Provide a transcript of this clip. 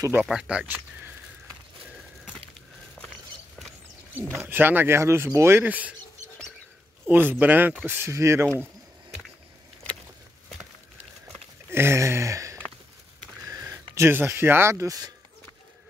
Do apartheid. Já na Guerra dos Boeres, os brancos se viram desafiados.